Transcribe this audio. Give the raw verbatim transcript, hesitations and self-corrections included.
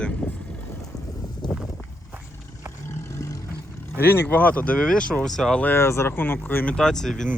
Рінік багато де вивішувався, але за рахунок імітації він.